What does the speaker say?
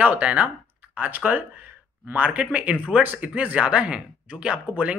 क्या होता है ना, आजकल मार्केट में इन्फ्लुएंसर्स इतने ज्यादा हैं जो कि आपको बोलेंगे।